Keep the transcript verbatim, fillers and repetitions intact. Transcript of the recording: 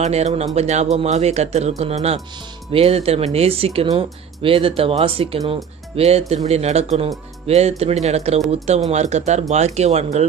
நேரமும் நம்ம ஞாபகமாகவே கர்த்தர் இருக்கணும்னா வேதத்தை நம்ம நேசிக்கணும், வேதத்தை வாசிக்கணும், வேதத்தின்படி நடக்கணும். வேதத்தின்படி நடக்கிற உத்தம மார்க்கத்தார் பாக்கியவான்கள்.